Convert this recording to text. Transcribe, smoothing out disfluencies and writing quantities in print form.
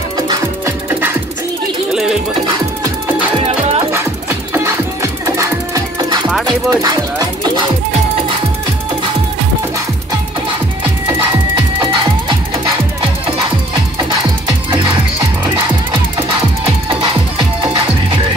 పాట అయిపోవచ్చు.